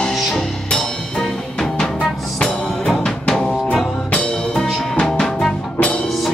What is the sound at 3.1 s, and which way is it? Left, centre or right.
Music, centre.